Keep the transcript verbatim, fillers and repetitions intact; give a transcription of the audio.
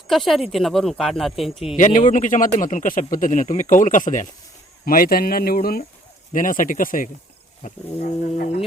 कशा रीतीनं भरून काढणार त्यांची? या निवडणुकीच्या माध्यमातून कशा पद्धतीने तुम्ही कौल कसा द्याल माईताईंना निवडून देण्यासाठी कसं आहे? अं,